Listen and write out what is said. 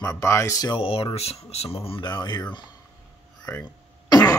My buy sell orders, some of them down here, right?